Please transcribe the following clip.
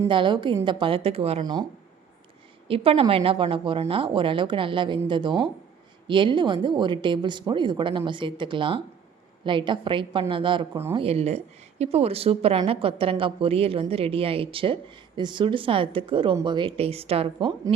இந்த அளவுக்கு இந்த பதத்துக்கு வரணும். இப்போ நம்ம என்ன பண்ண போகிறோன்னா, ஓரளவுக்கு நல்லா வெந்ததும் எள் வந்து 1 டேபிள் ஸ்பூன் இது கூட நம்ம சேர்த்துக்கலாம். லைட்டாக ஃப்ரை பண்ணதாக இருக்கணும் எள். இப்போ ஒரு சூப்பரான கொத்தரங்காய் பொரியல் வந்து ரெடி ஆயிடுச்சு. இது சுடு சாதத்துக்கு ரொம்பவே டேஸ்ட்டாக இருக்கும்.